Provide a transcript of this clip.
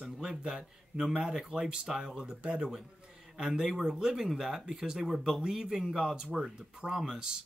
And lived that nomadic lifestyle of the Bedouin. And they were living that because they were believing God's word, the promise.